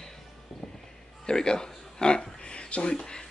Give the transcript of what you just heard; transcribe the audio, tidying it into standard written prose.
There we go. Alright. So we